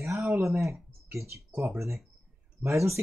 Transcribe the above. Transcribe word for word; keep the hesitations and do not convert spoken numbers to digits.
Aula, né? Que a gente cobra, né? Mas não.